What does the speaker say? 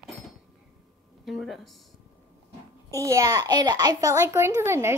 And what else? Yeah, and I felt like going to the nurse.